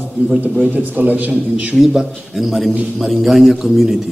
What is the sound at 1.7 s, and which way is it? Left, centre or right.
A man's voice, centre.